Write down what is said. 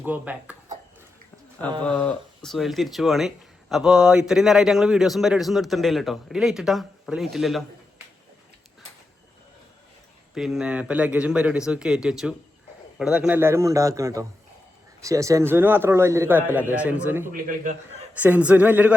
Go back. അപ്പോൾ സുഹേൽ തിരിച്ചു പോവാണ്. അപ്പോൾ ഇത്രയും നേരമായിട്ട് ഞങ്ങൾ വീഡിയോസും പരിപാടീസും ഒന്നും എടുത്തിട്ടുണ്ടില്ല കേട്ടോ. എടി ലൈറ്റ് ഇട്ടാ, ഇവിടെ ലൈറ്റ് ഇല്ലല്ലോ. പിന്നെ ഇപ്പം ലഗേജും പരിപാടീസും ഒക്കെ കയറ്റി വെച്ചു. ഇവിടെ നിൽക്കണ എല്ലാവരും ഉണ്ടാക്കണം കേട്ടോ. സെൻസുവിന് മാത്രമുള്ളൂ വലിയൊരു കുഴപ്പമില്ലാത്തത്. സെൻസുവിന് വലിയൊരു.